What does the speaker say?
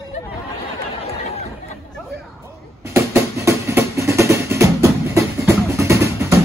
(no speech)